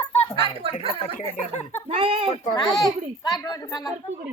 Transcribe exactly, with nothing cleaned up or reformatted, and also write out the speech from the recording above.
नाही फुगडी. काटवट खाना. फुगडी.